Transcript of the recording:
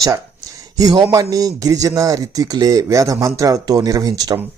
ఈ హోమాన్ని గిరిజన రిత్వికులే వేద మంత్రాలతో నిర్వహించడం.